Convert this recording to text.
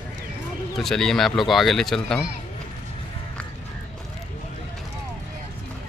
तो चलिए मैं आप लोग को आगे ले चलता हूँ।